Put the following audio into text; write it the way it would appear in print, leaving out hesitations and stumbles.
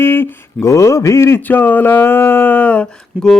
গভীর চলা।